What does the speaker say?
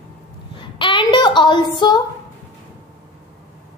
And also.